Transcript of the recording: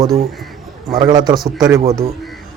ಮರಗಳ ಹತ್ರ ಸುತ್ತರಿಬೋದು.